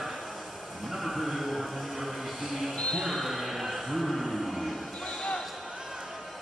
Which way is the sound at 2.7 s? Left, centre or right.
Left.